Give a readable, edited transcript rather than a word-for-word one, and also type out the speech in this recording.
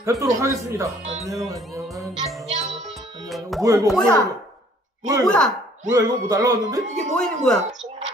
뵙도록 하겠습니다. 안녕, 안녕, 안녕. 안녕. 뭐야 이거? 뭐야? 뭐야 이거? 뭐야? 뭐야 이거? 뭐 날라왔는데? 이게 뭐 있는 거야?